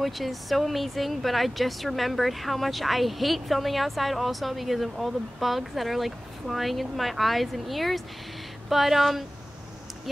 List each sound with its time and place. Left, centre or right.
0.0 s speech: centre